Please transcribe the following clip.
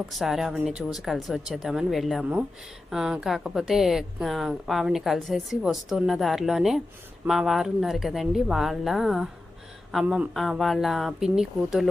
ఒకసారి ఆవిడని చూసి కలిసి వచ్చేద్దామని వెళ్ళాము. కాకపోతే ఆవిడని కలిసేసి వస్తున్న దారిలోనే మా వారు ఉన్నారు కదండి, వాళ్ళ అమ్మ వాళ్ళ పిన్ని కూతుర్లు.